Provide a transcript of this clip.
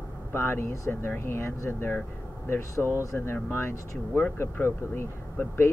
bodies and their hands and their souls and their minds to work appropriately, but